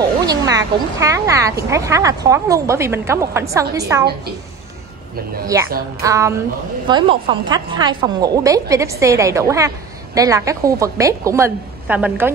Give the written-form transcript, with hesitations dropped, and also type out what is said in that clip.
Ngủ nhưng mà cũng khá là, Thiện thấy khá là thoáng luôn, bởi vì mình có một khoảnh sân phía sau. Dạ, với một phòng khách, hai phòng ngủ, bếp VWC đầy đủ ha. Đây là cái khu vực bếp của mình và mình có.